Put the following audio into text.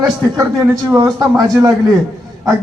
Sticker देण्याची व्यवस्था माझी लागली आहे.